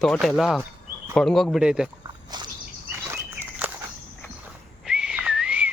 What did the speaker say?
ತೋಟ ಎಲ್ಲ ಒಣಗೋಗ್ಬಿಟ್ಟೈತೆ.